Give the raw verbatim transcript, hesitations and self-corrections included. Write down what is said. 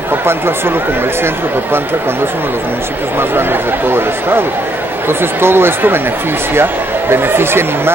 Papantla solo como el centro de Papantla cuando es uno de los municipios más grandes de todo el estado. Entonces todo esto beneficia, beneficia en imagen.